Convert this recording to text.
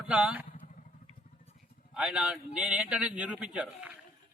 ఆయన నేనేంటనేది నిరూపించారు.